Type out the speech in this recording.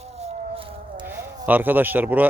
Arkadaşlar bura.